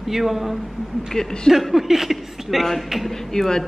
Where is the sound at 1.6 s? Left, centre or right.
Centre.